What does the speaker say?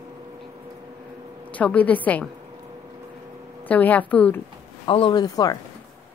Toby the same. So we have food all over the floor.